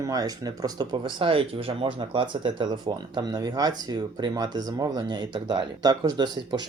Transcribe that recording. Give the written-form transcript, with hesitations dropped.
Маєш, вони просто повисають і вже можна клацати телефон, там навігацію, приймати замовлення і так далі. Також досить поширено.